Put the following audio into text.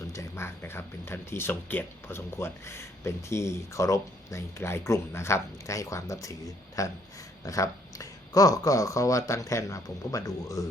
นใจมากนะครับ เป็นท่านที่ทรงเกียรติพอสมควรเป็นที่เคารพในหลายกลุ่มนะครับให้ความนับถือท่านนะครับ ก็เขาว่าตั้งแท่นมาผมก็มาดู